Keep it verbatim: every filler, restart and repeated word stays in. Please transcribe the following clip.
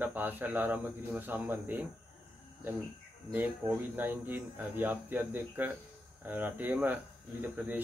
පාසල් ආරම්භ කිරීම සම්බන්ධයෙන් දැන් මේ කොවිඩ් නයින්ටීන් ව්‍යාප්තියත් එක්ක රටේම විවිධ ප්‍රදේශ.